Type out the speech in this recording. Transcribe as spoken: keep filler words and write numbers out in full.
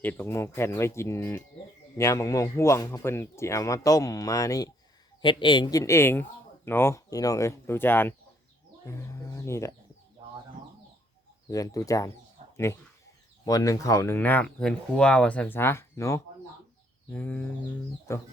เฮ็ดบักม่วงแผ่นไว้กิน ยามบักม่วงห่วงเขาเพิ่นสิเอามาต้มมานี่ เฮ็ดเองกินเองเนาะพี่น้องเอ้ยตูจาน อ่านี่แหละ เฮือนตูจานนี่ บนหนึ่งเข่าวหนึ่งน้ำเฮือนครัวว่าซั่นซะเนาะ อืมโต